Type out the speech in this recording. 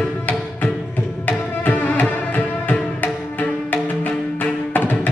(no speech)